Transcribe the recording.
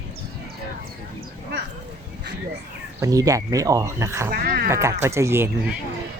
วันนี้แดดไม่ออกนะครับ อากาศก็จะเย็น